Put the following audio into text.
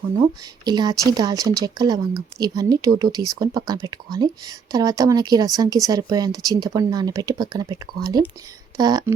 ఇలాచి, దాల్చిన చెక్క, లవంగం ఇవన్నీ 2 2 తీసుకొని పక్కన పెట్టుకోవాలి. తర్వాత మనకి రసంకి సరిపోయేంత చింతపండు నానబెట్టి పక్కన పెట్టుకోవాలి.